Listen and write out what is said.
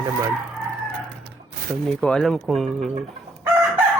Naman. So hindi ko alam kung.